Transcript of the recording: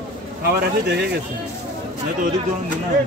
খাবার এসে দেখে গেছে, নয়তো ওদিক যখন।